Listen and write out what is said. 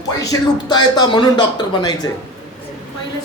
पैसे लुटता येता म्हणून डॉक्टर बनायचंय.